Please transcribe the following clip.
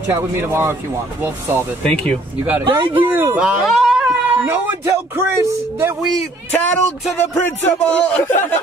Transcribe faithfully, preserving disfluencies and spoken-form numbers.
Chat with me tomorrow if you want. We'll solve it. Thank you. You got it. Thank you. Bye. Bye. No one tell Chris that we tattled to the principal.